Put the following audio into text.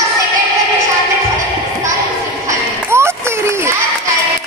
Second में प्रशांत ने खड़े खड़े सारे बिस्किट खा लिए। ओ तेरी।